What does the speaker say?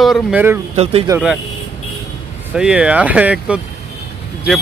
और मेरे चलते ही चल रहा है। सही है यार। एक तो।